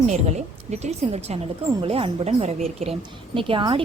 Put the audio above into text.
நேர்களே, little single சேனலுக்கு உங்களை அன்புடன் வரவேற்கிறேன். இன்றைக்கி ஆடி